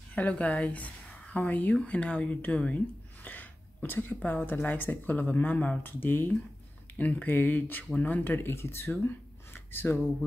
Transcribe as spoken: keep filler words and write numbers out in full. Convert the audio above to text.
Hello guys, how are you and how are you doing? We'll talk about the life cycle of a mammal today in page one hundred eighty-two. So.